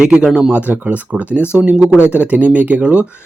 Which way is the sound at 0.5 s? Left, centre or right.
Right.